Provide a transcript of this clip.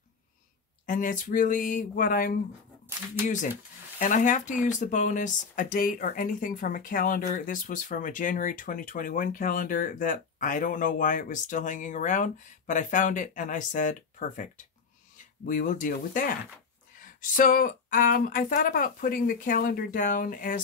And that's really what I'm using. And I have to use the bonus, a date or anything from a calendar. This was from a January 2021 calendar that I don't know why it was still hanging around, but I found it and I said, perfect. We will deal with that. So I thought about putting the calendar down as